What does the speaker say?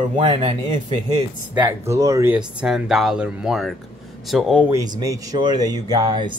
When and if it hits that glorious $10 mark. So always make sure that you guys